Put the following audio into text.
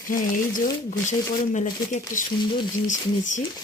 হ্যাঁ, এই যে গোসাই পরব মেলা থেকে একটা সুন্দর জিনিস কিনেছি।